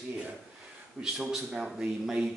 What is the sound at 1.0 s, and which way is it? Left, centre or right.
Speech, centre.